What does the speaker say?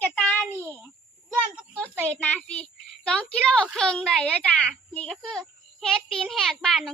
กะตานี่ รวมกับตัวเศษนะสิ2 กิโลครึ่งได้เลยจ้านี่ก็คือเฮ็ดตีนแหกบ้านน้อง